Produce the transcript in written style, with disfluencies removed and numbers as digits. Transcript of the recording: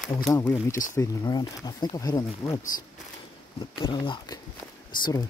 I was unaware of me just feeding it around. I think I've hit it in the ribs with a bit of luck. It sort of